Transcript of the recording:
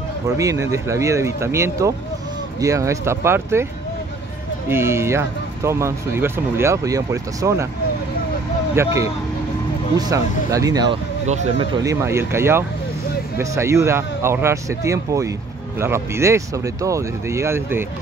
Provienen desde la vía de evitamiento, llegan a esta parte y ya toman su diversa movilidad o llegan por esta zona, ya que usan la línea 2 del Metro de Lima y el Callao. Les ayuda a ahorrarse tiempo y la rapidez, sobre todo, desde llegar desde